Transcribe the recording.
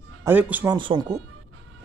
Avec Ousmane Sonko.